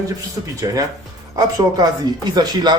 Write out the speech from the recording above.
Będzie przy suficie, nie? A przy okazji i zasilacz.